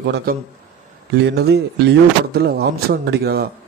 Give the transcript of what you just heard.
வணக்கம். என்னது லியோ படத்தில் ஆம்ஸ்ட்ராங் நடிக்கிறாரா?